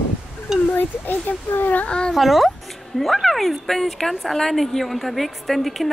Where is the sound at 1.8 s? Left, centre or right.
Left.